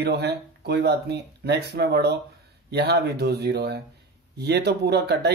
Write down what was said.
है, कोई बात नहीं, नेक्स्ट में बढ़ो, यहां भी 2 0 है, ये तो पूरा कटा।